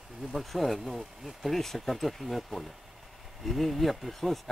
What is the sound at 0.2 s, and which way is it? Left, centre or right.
Speech, centre.